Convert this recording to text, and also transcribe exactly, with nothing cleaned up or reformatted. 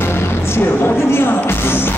Two,